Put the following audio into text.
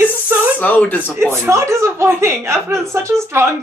It's so disappointing. It's so disappointing after such a strong